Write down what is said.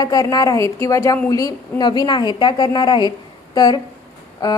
करणार आहेत किंवा ज्या मुली नवीन आहेत त्या करणार आहेत, तर.